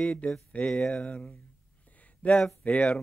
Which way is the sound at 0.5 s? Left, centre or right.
Left.